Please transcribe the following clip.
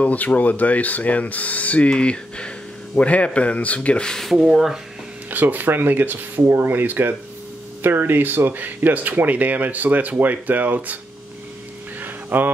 Let's roll a dice and see what happens. We get a 4. So friendly gets a 4 when he's got 30, so he does 20 damage, so that's wiped out.